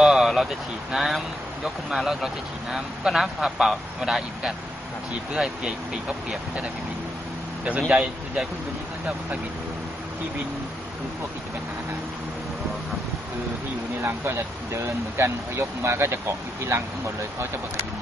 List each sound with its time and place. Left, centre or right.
0.0 s speech: centre
5.3 s speech: centre
7.9 s speech: centre
14.0 s speech: right